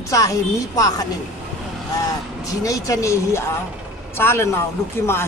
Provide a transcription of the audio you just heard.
Cha hi mipa khat in, ji nei cha nei hi a, cha le nao lukima.